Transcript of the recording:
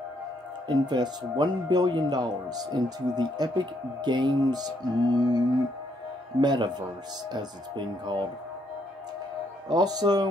Invests $1 billion into the Epic Games Metaverse, as it's being called. Also,